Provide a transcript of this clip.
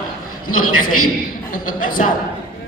No el de aquí. O sea,